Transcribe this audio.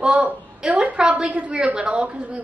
Well, it was probably because we were little, because we